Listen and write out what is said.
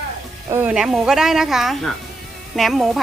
เออแหนมหมูก็ได้นะคะ น่ะ แหนมหมู